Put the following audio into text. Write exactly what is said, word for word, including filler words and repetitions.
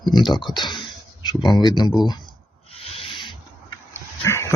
Ну так от, щоб вам видно було.